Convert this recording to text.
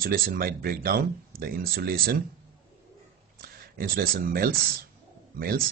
Insulation might break down. The insulation melts.